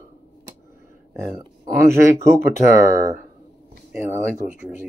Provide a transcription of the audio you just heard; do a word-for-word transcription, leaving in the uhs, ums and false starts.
And Anze Kopitar. Man, I like those jerseys.